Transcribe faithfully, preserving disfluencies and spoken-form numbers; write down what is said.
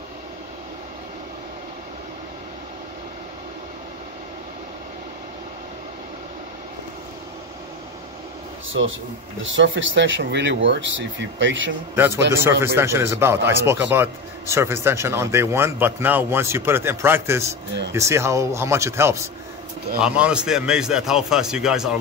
So, so the surface tension really works if you're patient. That's what the surface tension is about. I spoke about surface tension on day one, but now once you put it in practice, Yeah. you see how, how much it helps. I'm honestly amazed at how fast you guys are.